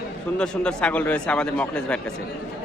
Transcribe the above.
সুন্দর সুন্দর ছাগল রয়েছে আমাদের মখলেস ভাইয়ের কাছে।